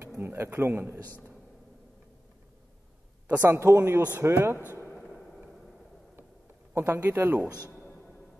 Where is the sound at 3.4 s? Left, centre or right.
Right.